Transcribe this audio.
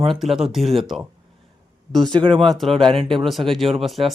म्हणत तिला तो धीर देतो. दुसरीकडे मात्र डायनिंग टेबलवर सगळे जेवण बसले.